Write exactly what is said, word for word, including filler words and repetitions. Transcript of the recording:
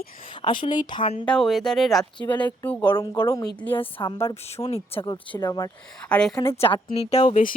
আসলে এই ঠান্ডা ওয়েদারে রাত্রিবেলা একটু গরম গরম ইডলি আর সাম্বার ভীষণ ইচ্ছা করছিল আমার। আর এখানে চাটনিটাও বেশি।